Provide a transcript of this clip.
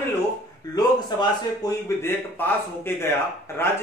लो लोकसभा से कोई विधेयक पास होके गया, राज्य।